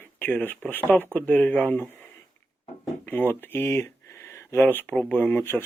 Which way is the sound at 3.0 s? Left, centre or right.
Left.